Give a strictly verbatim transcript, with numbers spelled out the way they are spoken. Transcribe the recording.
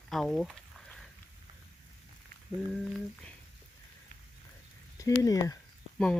เอา ที่เนี่ยมอง